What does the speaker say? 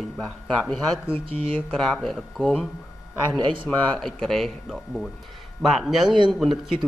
បាទក្រាបនេះហើយគឺជាក្រាបនៃអនុគម f នៃ x ស្មើ x ការ៉េដក4។ បាទអញ្ចឹងយើងពិនិត្យជាទូ